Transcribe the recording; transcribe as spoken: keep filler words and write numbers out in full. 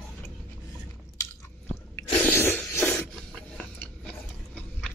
(no speech)